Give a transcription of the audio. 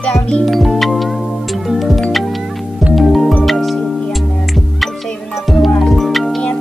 Dowdy. What do I see at the end there? I'm saving that for last.